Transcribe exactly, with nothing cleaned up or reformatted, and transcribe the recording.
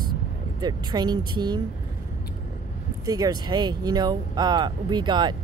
Their training team figures, hey, you know, uh, we got